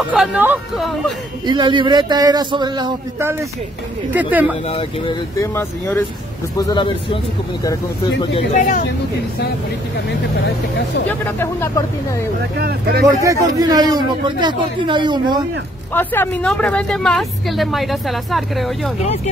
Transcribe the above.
Conozco. ¿Y la libreta era sobre los hospitales? ¿Qué tema? No tiene nada que ver el tema, señores. Después de la versión se comunicará con ustedes cualquier cosa. ¿Siendo utilizada políticamente para este caso? Yo creo que es una cortina de humo. ¿Por qué cortina de humo? ¿Por qué es cortina de humo? O sea, mi nombre vende más que el de Mayra Salazar, creo yo, ¿no?